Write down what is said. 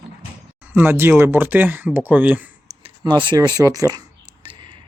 Наділи борти бокові. У нас є ось отвір.